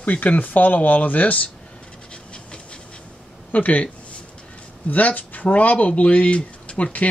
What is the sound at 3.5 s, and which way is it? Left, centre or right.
Speech, left.